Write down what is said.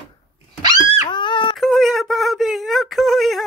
Ah, Kuya, Bobby! Oh, Kuya!